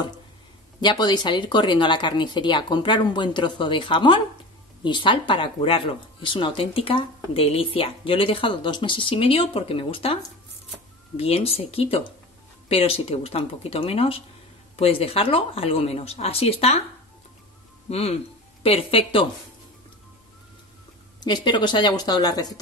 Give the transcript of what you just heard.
Ya podéis salir corriendo a la carnicería a comprar un buen trozo de jamón y sal para curarlo. Es una auténtica delicia. Yo lo he dejado 2 meses y medio porque me gusta bien sequito. Pero si te gusta un poquito menos, puedes dejarlo algo menos. Así está. Perfecto. Espero que os haya gustado la receta.